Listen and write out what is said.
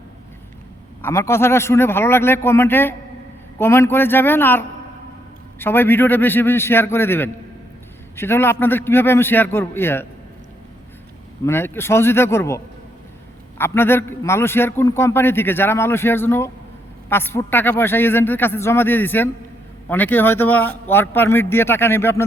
আমার কথাটা শুনে ভালো লাগলে কমেন্টে কমেন্ট করে যাবেন, আর সবাই ভিডিওটা বেশি বেশি শেয়ার করে দেবেন। সেটা হলো আপনাদের কীভাবে আমি শেয়ার করব, মানে সহযোগিতা করব। আপনাদের মালয়েশিয়ার কোন কোম্পানি থেকে যারা মালয়েশিয়ার জন্য পাসপোর্ট টাকা পয়সা এজেন্টের কাছে জমা দিয়ে দিয়েছেন, অনেকেই হয়তোবা ওয়ার্ক পারমিট দিয়ে টাকা নেবে আপনাদের।